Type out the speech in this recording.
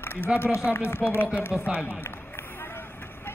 I zapraszamy z powrotem do sali.